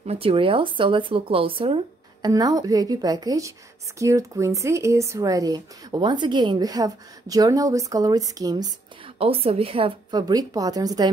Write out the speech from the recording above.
Materials, so let's look closer. And now VIP package Skirt Quinzee is ready. Once again, we have journal with colored schemes. Also, we have fabric patterns that I